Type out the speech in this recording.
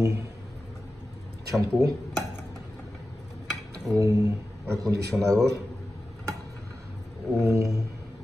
Champú, un acondicionador, un